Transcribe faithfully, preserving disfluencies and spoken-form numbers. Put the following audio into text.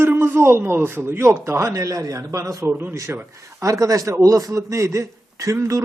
Kırmızı olma olasılığı. Yok daha neler yani, bana sorduğun işe bak. Arkadaşlar olasılık neydi? Tüm durum.